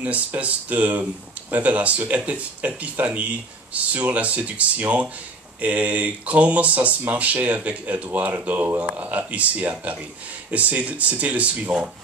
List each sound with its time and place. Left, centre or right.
0.0 s speech: right